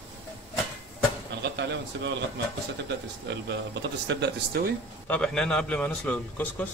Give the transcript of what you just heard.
هنغطي عليها ونسيبها لغاية ما الكوسه تبدا البطاطس تبدا تستوي. طب إحنا هنا قبل ما نسلق الكسكس.